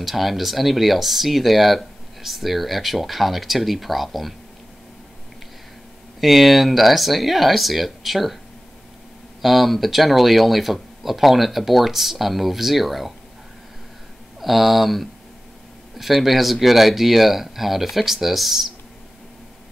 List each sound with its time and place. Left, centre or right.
0.0 s speech: centre
6.2 s speech: centre
9.4 s speech: centre
14.4 s speech: centre